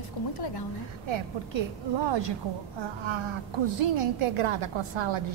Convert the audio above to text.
Ficou muito legal, né? É, porque, lógico, a cozinha integrada com a sala de